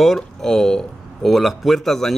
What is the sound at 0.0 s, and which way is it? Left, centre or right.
Speech, centre.